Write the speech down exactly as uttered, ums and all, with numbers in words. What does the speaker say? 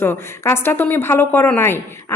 কাজটা তুমি ভালো করো নাই।